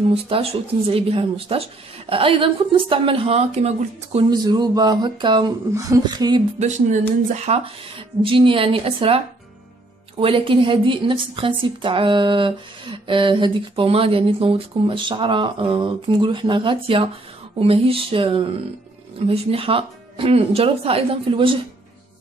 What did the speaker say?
Moustache وتنزعي بها ال moustache. أيضا كنت نستعملها كما قلت تكون مزروبه وهكا نخيب باش ننزعها تجيني يعني أسرع، ولكن هذه نفس ال principe تاع هذيك ال pommade، يعني تنوض لكم الشعرة كيما نقولوا حنا غاتيه وماهيش مليحة. جربتها أيضا في الوجه.